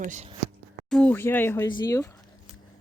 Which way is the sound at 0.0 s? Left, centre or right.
Right.